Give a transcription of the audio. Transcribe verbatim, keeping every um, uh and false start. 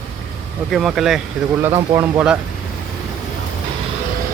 Okay மக்களே, இதுக்குள்ளே தான் போகணும் போல்.